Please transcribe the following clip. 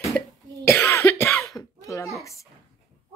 თუ რა მაქვს.